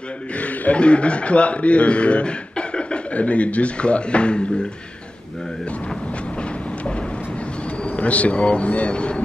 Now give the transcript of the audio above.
That nigga just clocked in, bro. That nigga just clocked in, bro. Nah, yeah. That shit off. Never.